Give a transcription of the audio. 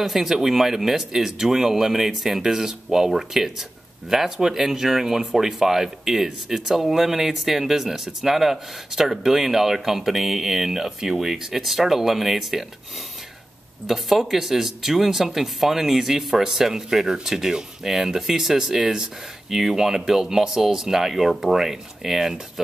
One of the things that we might have missed is doing a lemonade stand business while we're kids. That's what Engineering 145 is. It's a lemonade stand business. It's not a start a billion-dollar company in a few weeks. It's start a lemonade stand. The focus is doing something fun and easy for a seventh grader to do. And the thesis is you want to build muscles, not your brain. And the